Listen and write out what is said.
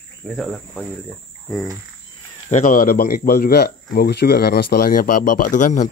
Besok lah aku panggil dia. Ya kalau ada Bang Iqbal juga bagus juga karena setelahnya Pak Bapak tuh kan nanti.